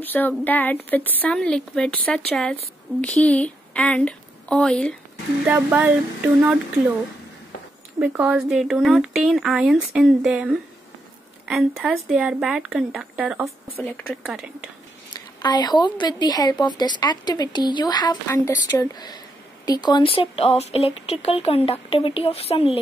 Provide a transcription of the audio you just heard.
Observed that with some liquids such as ghee and oil, the bulb do not glow because they do not contain ions in them and thus they are bad conductor of electric current. I hope with the help of this activity you have understood the concept of electrical conductivity of some liquid.